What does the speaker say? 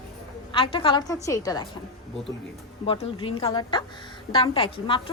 আরেকটা কালার থাকছে এইটা দেখেন, বোতল green. Bottle green কালারটা, দামটা একই মাত্র।